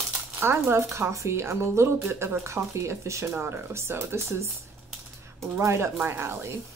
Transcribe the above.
I love coffee. I'm a little bit of a coffee aficionado, so this is right up my alley.